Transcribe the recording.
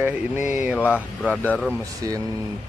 Inilah brother mesin.